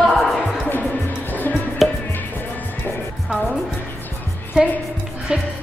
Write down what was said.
다음. 잭.